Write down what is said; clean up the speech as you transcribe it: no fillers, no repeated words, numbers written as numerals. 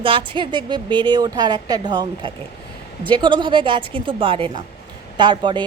গাছের দেখবে বেড়ে ওঠার একটা ঢং থাকে, যে কোনোভাবে গাছ কিন্তু বাড়ে না। তারপরে।